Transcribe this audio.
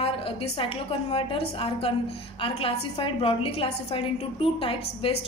These cycloconverters are classified, broadly classified into two types based